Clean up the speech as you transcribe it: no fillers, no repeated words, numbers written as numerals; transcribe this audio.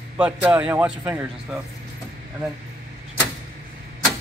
But yeah, watch your fingers and stuff. And then.